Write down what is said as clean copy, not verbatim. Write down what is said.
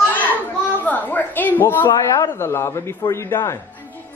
In lava. We're in lava. We'll fly out of the lava before you die.